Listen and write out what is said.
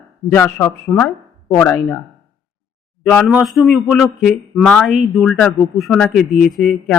যা সব সময় পরাই না। জন্মাষ্টমী উপলক্ষে মা এই দুলটা গোপুসোনাকে দিয়েছে।